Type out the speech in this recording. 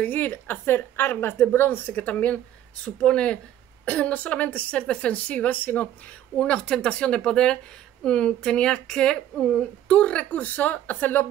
Conseguir hacer armas de bronce, que también supone no solamente ser defensiva, sino una ostentación de poder, tenías que tus recursos hacerlos.